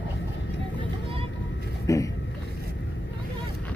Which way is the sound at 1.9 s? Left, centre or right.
Centre.